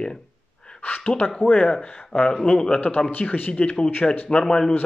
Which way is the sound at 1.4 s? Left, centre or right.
Left.